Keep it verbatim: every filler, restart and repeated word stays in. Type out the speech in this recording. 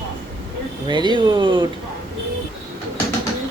Very good.